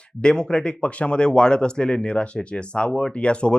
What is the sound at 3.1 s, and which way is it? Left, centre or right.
Speech, left.